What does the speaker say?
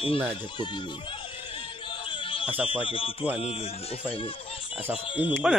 Mina Jɛ Kpobi We. Asafoatsɛ Tutu Ani Le, ofainɛ, asafo, inu.